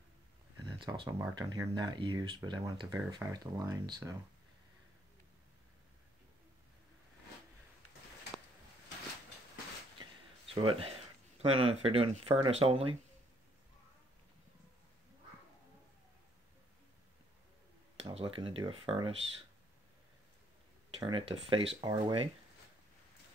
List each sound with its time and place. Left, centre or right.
1.0 s speech: centre
10.5 s speech: right
17.9 s speech: right
21.0 s speech: right